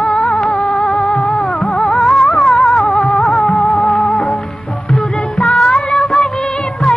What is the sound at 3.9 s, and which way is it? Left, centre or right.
Music, left.